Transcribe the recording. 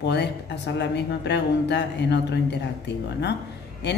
Podés hacer la misma pregunta en otro interactivo, ¿no? En